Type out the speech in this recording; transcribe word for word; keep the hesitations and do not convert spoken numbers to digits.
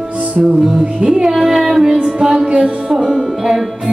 So here I am, pockets full.